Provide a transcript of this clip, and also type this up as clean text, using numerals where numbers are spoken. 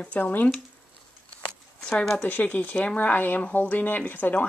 Filming. Sorry about the shaky camera. I am holding it because I don't